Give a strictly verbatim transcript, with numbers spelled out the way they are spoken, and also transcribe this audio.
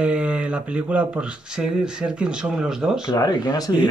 La película por ser, ser quien son los dos. Claro, ¿y quién es el